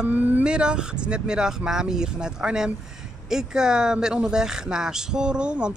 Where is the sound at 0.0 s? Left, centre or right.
Right.